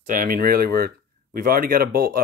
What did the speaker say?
So, I mean, really, we've already got a